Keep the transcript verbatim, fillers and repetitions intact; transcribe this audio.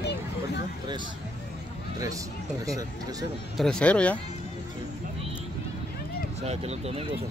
Tres. Tres. Tres cero. tres cero ya. Sí. O sea, que el otro domingo se